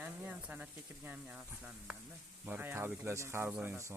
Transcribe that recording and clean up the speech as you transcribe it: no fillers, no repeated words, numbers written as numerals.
Ham san'atga kirganimga afsuslanmaymanda. Borib tabriklash har bir inson.